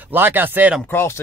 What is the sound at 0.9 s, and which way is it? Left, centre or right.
Speech, left.